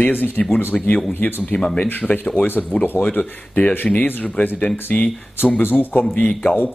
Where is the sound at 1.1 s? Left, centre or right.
Left.